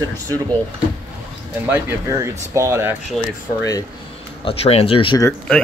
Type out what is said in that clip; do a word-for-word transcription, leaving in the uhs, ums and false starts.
Suitable and might be a very good spot actually for a, a transistor.